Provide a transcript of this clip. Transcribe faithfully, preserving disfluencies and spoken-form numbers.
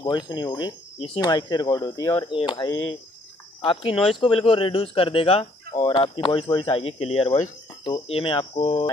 Voice सुनी होगी, इसी माइक से रिकॉर्ड होती है। और ये भाई आपकी नॉइज़ को बिल्कुल रिड्यूस कर देगा और आपकी वॉइस वॉइस आएगी क्लियर वॉइस। तो ये मैं आपको।